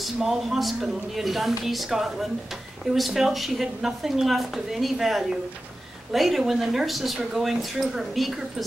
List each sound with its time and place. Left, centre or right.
0.0 s a woman's voice: centre